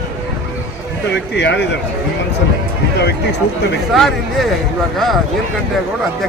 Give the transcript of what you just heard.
ಇಂಥ ವ್ಯಕ್ತಿ ಯಾರಿದ್ದಾರೆ ಸರ್ ನಿಮ್ಮ ಮನಸ್ಸಲ್ಲಿ? ಇಂಥ ವ್ಯಕ್ತಿ ಸೂಕ್ತ ವ್ಯಕ್ತಿ? ಸರ್, ಇಲ್ಲಿ ಇವಾಗ ನೀಲಕಂಠೇಗೌಡ ಅಧ್ಯಕ್ಷ.